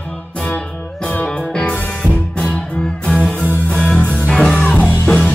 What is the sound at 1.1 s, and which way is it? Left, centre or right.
Music, left.